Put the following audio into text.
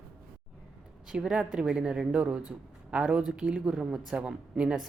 శివరాత్రి వెళ్ళిన రెండో రోజు. ఆ రోజు కీలుగుర్రం ఉత్సవం. నిన్న.